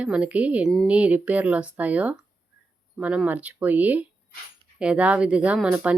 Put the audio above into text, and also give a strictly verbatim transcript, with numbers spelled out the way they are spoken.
మనకి ఎన్ని రిపేర్లు వస్తాయో మనం మర్చిపోయి యథావిధిగా మన పని.